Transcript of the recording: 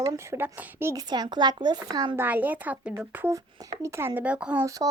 Şurada bilgisayarın kulaklığı, sandalye, tatlı bir puf. Bir tane de böyle konsol.